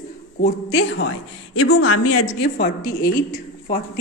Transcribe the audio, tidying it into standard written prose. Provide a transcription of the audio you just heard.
করতে হয়। এবং আমি আজকে 48, 40।